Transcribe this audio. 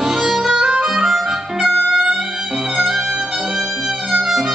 (no speech)